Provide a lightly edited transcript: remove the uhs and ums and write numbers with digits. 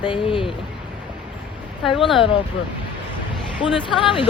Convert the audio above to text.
네. 달고나 여러분, 오늘 사람이